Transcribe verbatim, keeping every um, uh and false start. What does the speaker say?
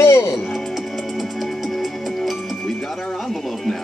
Spin. We've got our envelope now.